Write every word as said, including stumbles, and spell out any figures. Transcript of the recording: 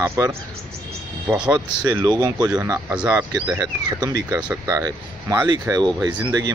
पर बहुत से लोगों को जो है ना अजाब के तहत ख़त्म भी कर सकता है। मालिक है वो भाई, ज़िंदगी।